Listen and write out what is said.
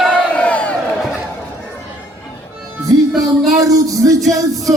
Witam naród zwycięzców!